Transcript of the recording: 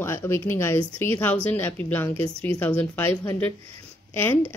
Awakening Eye is 3000, Epiblanc is 3500, and